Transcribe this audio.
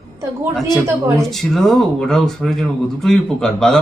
তা গুড় দিয়ে তো করে। গুড় ছিল, ওটাও শরীরের জন্য দুটোই উপকার। বাদাম।